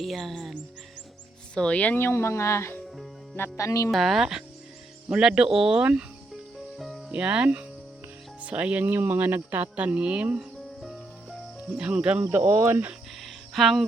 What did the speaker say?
Ayan. So, yan yung mga natanim mula doon. Yan. So, ayan yung mga nagtatanim. Hanggang doon.